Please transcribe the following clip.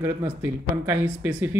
करत नसतील, पण काही स्पेसिफिक.